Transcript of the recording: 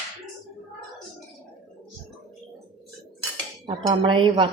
അപ്പോൾ നമ്മളെ ഈ